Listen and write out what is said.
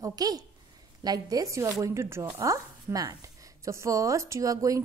Okay, like this you are going to draw a mat. So first you are going